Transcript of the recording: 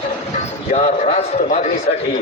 या रास्त मागणीसाठी.